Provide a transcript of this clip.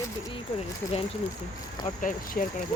ই করে নিছে, রেন্ট নিছে, ওরটা শেয়ার করা।